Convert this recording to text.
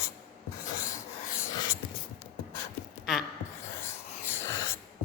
อะ